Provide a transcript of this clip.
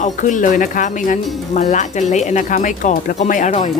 เอาขึ้นเลยนะคะ ไม่งั้นมะละจะเละนะคะ ไม่กรอบแล้วก็ไม่อร่อย